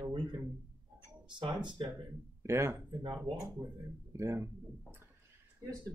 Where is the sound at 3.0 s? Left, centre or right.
Right.